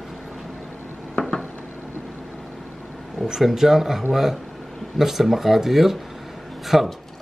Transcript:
وفنجان قهوة نفس المقادير خل.